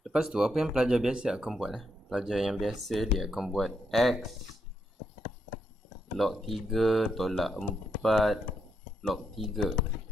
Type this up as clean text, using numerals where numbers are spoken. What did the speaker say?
Lepas tu apa yang pelajar biasa akan buat? Pelajar yang biasa dia akan buat X log 3 tolak 4 log 3.